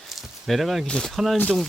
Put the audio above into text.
내려가는 게 편한 정도.